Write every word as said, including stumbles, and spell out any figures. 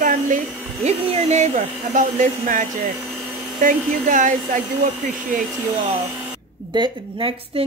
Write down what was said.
Family, even your neighbor, about Liz Magic. Thank you guys. I do appreciate you all. The next thing.